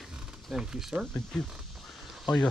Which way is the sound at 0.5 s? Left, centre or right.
Centre.